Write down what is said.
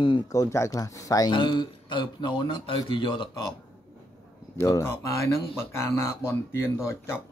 កូនចៅខ្លះសែង ទៅភ្នោហ្នឹងទៅគេយកតកប់ យល់ កប់ហើយហ្នឹងបើកាលណាបនទៀនដល់ចប់។